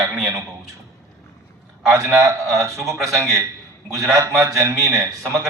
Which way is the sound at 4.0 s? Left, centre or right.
Right.